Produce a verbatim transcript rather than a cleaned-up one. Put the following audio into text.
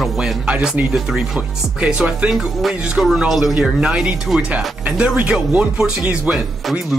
Win. I just need the three points. Okay, so I think we just go Ronaldo here, ninety-two attack. And there we go, one Portuguese win. Do we lose?